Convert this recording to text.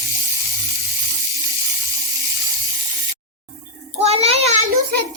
কলাই আলু সেদ্ধ।